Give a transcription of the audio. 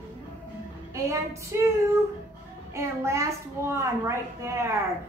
And 2, and last one right there.